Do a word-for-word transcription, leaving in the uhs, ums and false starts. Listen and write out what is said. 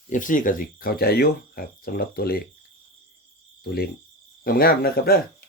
FC ก็สิเข้าใจอยู่ครับสำหรับตัวเลข ตัวเลขงามๆนะครับเด้อ